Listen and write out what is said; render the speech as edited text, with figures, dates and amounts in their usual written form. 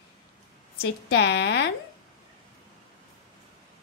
Say 10.